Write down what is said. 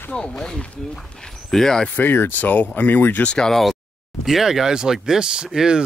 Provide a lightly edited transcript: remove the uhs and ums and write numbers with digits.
Still a ways, dude. Yeah, I figured so. I mean, we just got out. Yeah, guys, like this is